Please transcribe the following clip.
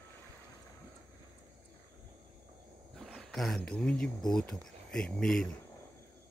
Cardume de boto, cara, vermelho.